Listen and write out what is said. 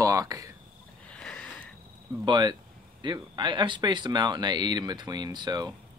Talk. But I spaced them out and I ate in between, so.